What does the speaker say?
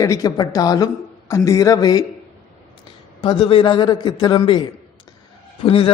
அடிக்கப்பட்டாலும் அன்று இரவே பதுவை நகருக்கு திரும்பி புனித